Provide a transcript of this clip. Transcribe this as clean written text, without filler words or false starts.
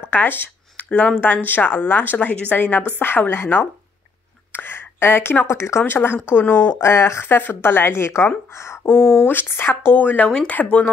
بقاش لرمضان ان شاء الله، ان شاء الله يجوز علينا بالصحة والهنا. كما قلت لكم ان شاء الله نكونوا خفاف الظل عليكم. وش تسحقوا ولا وين تحبوا.